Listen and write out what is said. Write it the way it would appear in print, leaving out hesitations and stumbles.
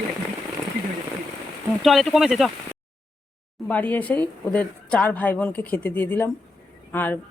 চল একটু কমেছে, চল। বাড়ি এসেই ওদের চার ভাই বোনকে খেতে দিয়ে দিলাম। আর।